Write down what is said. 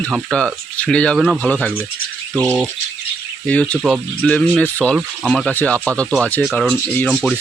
ঝাঁপটা ছিঁড়ে যাবে না, ভালো থাকবে। তো এই হচ্ছে প্রবলেমের সলভ আমার কাছে আপাতত আছে, কারণ এইরকম।